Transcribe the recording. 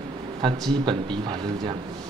它基本笔法就是这样。